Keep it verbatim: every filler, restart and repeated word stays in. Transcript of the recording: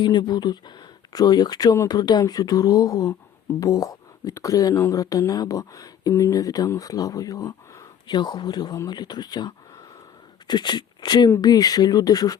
Не будуть, що якщо ми пройдемо цю дорогу, Бог відкриє нам врата неба, і ми не віддамо славу Його. Я говорю вам, милі друзі, що чим більше люди.